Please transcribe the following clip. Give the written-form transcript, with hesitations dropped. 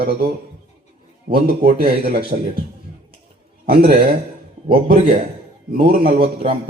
ಇರೋದು 1 ಕೋಟಿ 5 ಲಕ್ಷ ಲೀಟ್ರ್. ಅಂದರೆ ಒಬ್ಬರಿಗೆ 140 ಗ್ರಾಮ್.